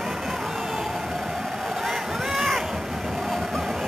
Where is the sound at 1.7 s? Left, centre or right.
Centre.